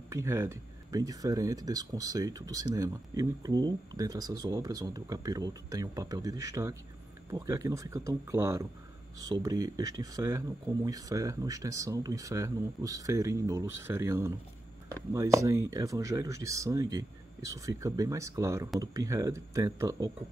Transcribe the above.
Pinhead, bem diferente desse conceito do cinema. E eu incluo dentre essas obras onde o capiroto tem um papel de destaque, porque aqui não fica tão claro sobre este inferno como um inferno, extensão do inferno luciferino, luciferiano. Mas em Evangelhos de Sangue, isso fica bem mais claro, quando Pinhead tenta ocupar